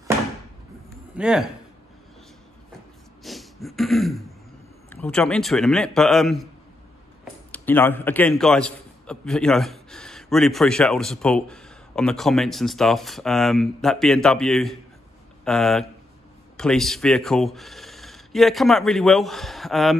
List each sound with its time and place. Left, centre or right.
1.1 s speech: centre
3.3 s a sound: centre
4.8 s a man's voice: centre
7.5 s a man's voice: centre